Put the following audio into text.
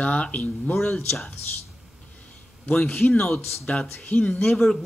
The immoral judge, when he notes that he never.